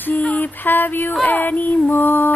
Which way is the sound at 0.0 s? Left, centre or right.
Left.